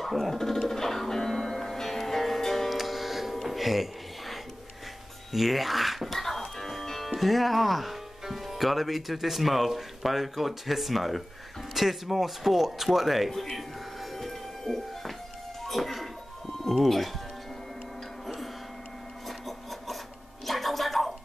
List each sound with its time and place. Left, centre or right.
0.0 s speech: centre
0.7 s music: centre
5.3 s speech: centre
6.1 s music: centre
7.1 s speech: centre
13.3 s speech: centre
14.1 s music: centre
16.6 s speech: centre
18.2 s music: centre
19.2 s a sound: centre
20.4 s music: centre